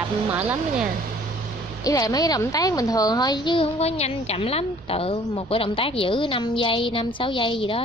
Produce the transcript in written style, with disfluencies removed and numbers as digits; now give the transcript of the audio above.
Mệt lắm đó nha. Ý là mấy cái động tác bình thường thôi chứ không có nhanh chậm lắm. Tự một cái động tác giữ 5 giây, 5-6 giây gì đó.